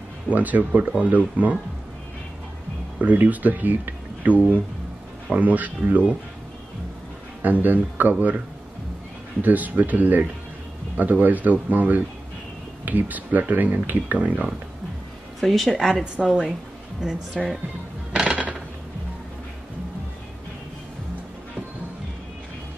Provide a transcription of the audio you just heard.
Once you have put all the upma, reduce the heat to almost low and then cover this with a lid. Otherwise the upma will keep spluttering and keep coming out. So you should add it slowly and then stir it.